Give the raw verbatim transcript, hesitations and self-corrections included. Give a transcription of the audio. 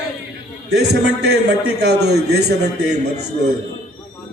దేశమంటే మట్టి కాదు, దేశమంటే మనుషులు.